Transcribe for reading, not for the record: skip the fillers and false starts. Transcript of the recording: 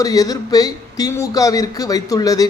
எதிர்ப்பை திமுகவிற்கு வைத்துள்ளது.